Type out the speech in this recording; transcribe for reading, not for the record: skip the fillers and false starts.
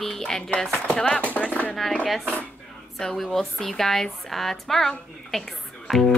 And just chill out for the rest of the night, I guess. So we will see you guys tomorrow. Thanks. Bye.